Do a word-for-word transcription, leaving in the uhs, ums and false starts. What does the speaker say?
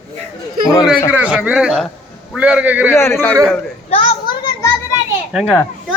முருகர் எங்கிறார் சாமி? பிள்ளையார் கேட்கிறார். முருகர். எங்க?